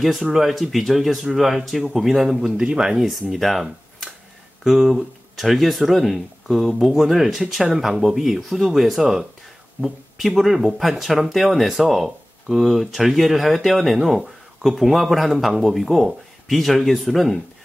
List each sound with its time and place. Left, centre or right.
0.3 s speech: centre
3.3 s speech: centre
4.6 s speech: centre